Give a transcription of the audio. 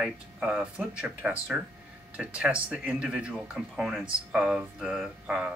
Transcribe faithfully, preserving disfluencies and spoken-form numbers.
A flip chip tester to test the individual components of the uh,